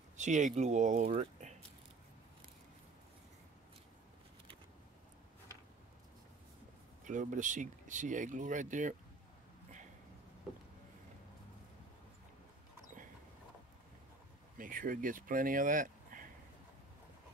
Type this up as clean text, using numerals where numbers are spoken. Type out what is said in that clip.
CA glue all over it. A little bit of CA glue right there. Make sure it gets plenty of that.